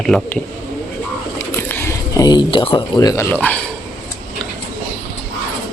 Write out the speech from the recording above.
লফটে। এই দেখো উড়ে গেল।